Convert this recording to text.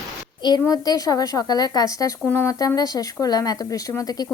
এর মধ্যে সবার সকালের কাজটা কোনো মতে আমরা শেষ করলাম। এত বৃষ্টির মধ্যে কি।